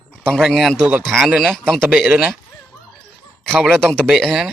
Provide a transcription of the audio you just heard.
ต้องรายงานตัวกับฐานด้วยนะ ต้องตะเบะด้วยนะ เข้าแล้วต้องตะเบะให้นะ